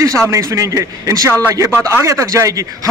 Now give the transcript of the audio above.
साहब नहीं सुनेंगे, इंशाअल्लाह ये बात आगे तक जाएगी।